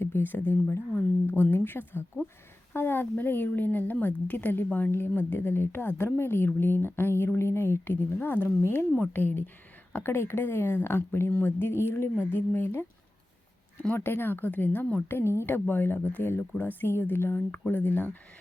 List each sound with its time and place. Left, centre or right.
0.0 s a woman's voice: left
13.9 s speech: left
15.1 s speech: left